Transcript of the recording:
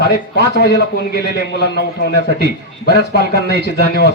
5:30 वाजेला फोन गेलेले मुलांना उठवण्यासाठी. बऱ्याच पालकांना याची जाणीव.